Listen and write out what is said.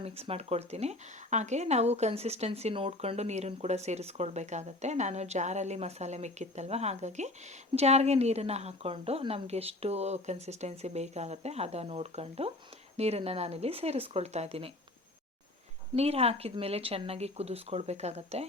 Mix ಮಾಡ್ಕೊಳ್ತೀನಿ. ಹಾಗೆ ನಾವು ಕನ್ಸಿಸ್ಟೆನ್ಸಿ ನೋಡಿಕೊಂಡು ನೀರನ್ನು ಕೂಡ ಸೇರಿಸ್ಕೊಳ್ಬೇಕಾಗತ್ತೆ. ನಾನು ಜಾರಲ್ಲಿ ಮಸಾಲೆ ಮಿಕ್ಕಿತ್ತಲ್ವ, ಹಾಗಾಗಿ ಜಾರ್ಗೆ ನೀರನ್ನು ಹಾಕ್ಕೊಂಡು ನಮಗೆ ಎಷ್ಟು ಕನ್ಸಿಸ್ಟೆನ್ಸಿ ಬೇಕಾಗುತ್ತೆ ಅದನ್ನು ನೋಡಿಕೊಂಡು ನೀರನ್ನು ನಾನಿಲ್ಲಿ ಸೇರಿಸ್ಕೊಳ್ತಾ ಇದ್ದೀನಿ. ನೀರು ಹಾಕಿದ ಮೇಲೆ ಚೆನ್ನಾಗಿ ಕುದಿಸ್ಕೊಳ್ಬೇಕಾಗತ್ತೆ.